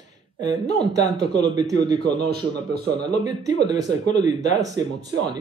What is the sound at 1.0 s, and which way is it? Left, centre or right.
Speech, centre.